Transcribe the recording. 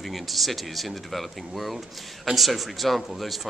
Into cities in the developing world. And so, for example, those